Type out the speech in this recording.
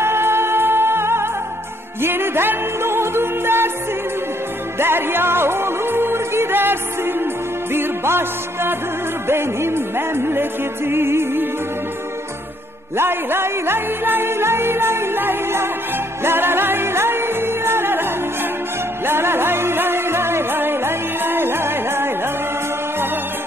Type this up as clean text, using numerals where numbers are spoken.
Yeniden doğdum dersin, derya olur gidersin, bir başkadır benim memleketim. Lay lay lay lay lay lay lay la la la lay lay la la la la la lay lay lay lay lay lay lay lay lay.